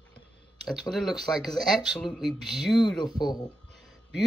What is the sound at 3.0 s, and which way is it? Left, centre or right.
Speech, centre.